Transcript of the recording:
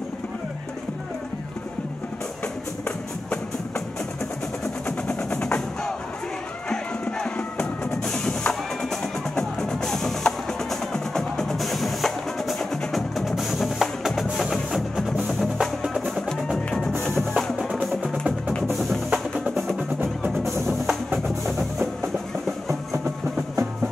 (no speech)